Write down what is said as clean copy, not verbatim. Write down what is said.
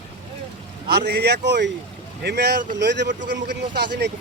আর হিয়া কই হেমে লই দেব টোকেন মুকেন আছে নাকি?